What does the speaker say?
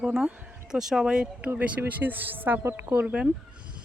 না। তো সবাই একটু বেশি বেশি সাপোর্ট করবেন।